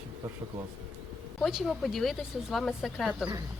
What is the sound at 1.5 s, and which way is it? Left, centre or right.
Speech, centre.